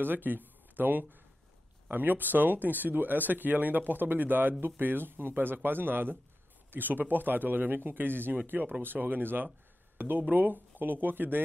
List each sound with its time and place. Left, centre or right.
0.0 s speech: right